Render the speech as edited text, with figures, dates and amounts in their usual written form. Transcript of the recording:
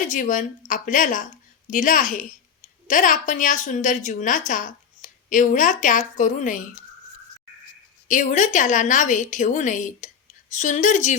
जीवन आपल्याला दिलं आहे, तर आपण या सुंदर जीवनाचा एवढा त्याग करू नये, एवढं त्याला नावे ठेवू नयेत. सुंदर जीवन.